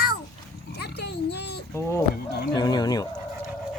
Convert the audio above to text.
จับใจไง โอ้ นิ้วนิ้วนิ้ว